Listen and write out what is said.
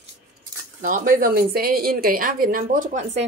Đó, bây giờ mình sẽ in cái app Vietnam Post cho các bạn xem.